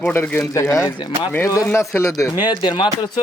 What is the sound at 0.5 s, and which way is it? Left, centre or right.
A man's voice, left.